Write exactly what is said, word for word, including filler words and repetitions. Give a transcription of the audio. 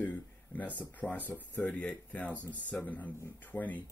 And that's the price of thirty-eight thousand seven hundred twenty.